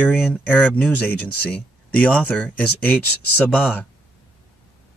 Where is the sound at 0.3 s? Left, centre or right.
Left.